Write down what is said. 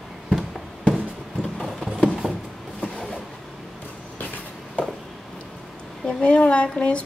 If you like this